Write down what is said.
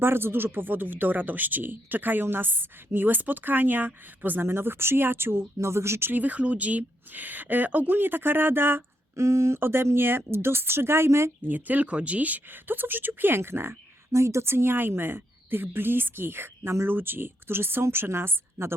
Bardzo dużo powodów do radości. Czekają nas miłe spotkania, poznamy nowych przyjaciół, nowych życzliwych ludzi. Ogólnie taka rada ode mnie: dostrzegajmy nie tylko dziś to, co w życiu piękne. No i doceniajmy tych bliskich nam ludzi, którzy są przy nas na